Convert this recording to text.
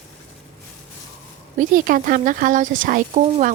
วิธีการทำนะคะเราจะใช้กุ้งวาง